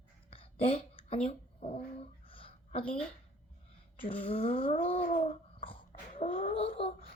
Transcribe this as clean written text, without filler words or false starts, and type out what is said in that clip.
네? 아니요. 아갱이? 주르르르.